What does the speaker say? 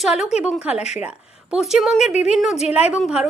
চালক এবং খালাসিরা। পশ্চিমবঙ্গের বিভিন্ন জেলা এবং ভারত।